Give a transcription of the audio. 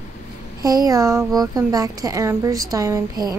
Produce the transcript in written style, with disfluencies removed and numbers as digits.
Hey y'all, welcome back to Amber's Diamond Painting.